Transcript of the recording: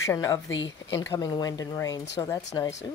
Of the incoming wind and rain, so that's nice. Ooh.